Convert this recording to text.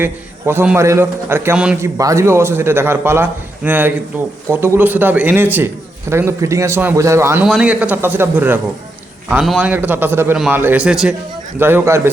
প্রথমবার এলো, আর কেমন কি বাজবে অবশ্যই সেটা দেখার পালা। কিন্তু কতগুলো সেট এনেছে সেটা কিন্তু ফিটিংয়ের সময় বোঝা যাবে। আনুমানিক একটা 4টা সেট ধরে রাখো, আনুমানিক একটা 4টা সেট মাল এসেছে। যাই হোক, আর বেশি।